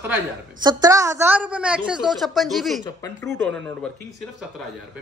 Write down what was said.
17,000 रुपए। 17,000 रुपए में access 256 GB. 256 true tone not working, सिर्फ 17,000 रुपए।